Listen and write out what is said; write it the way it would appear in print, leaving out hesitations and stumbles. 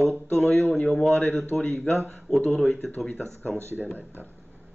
夫のように思われる鳥が驚いて飛び立つかもしれないから。